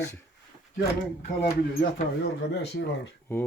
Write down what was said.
Gelin kalabiliyor. Yatağı, yorgan her şey var.